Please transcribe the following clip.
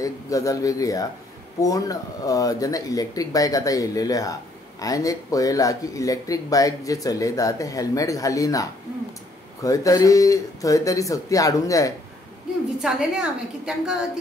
एक गजाल वेगळी आहा, पूण जेन्ना इलेक्ट्रीक बायक आतां येयलेल्यो आहा, हांवें एक पळयलां की इलेक्ट्रीक बायक जे चलयता ते हेल्मेट घालिना. खंय तरी थंय तरी सक्ती हाडूंक जाय. विचारलेलें हांवें की तांकां.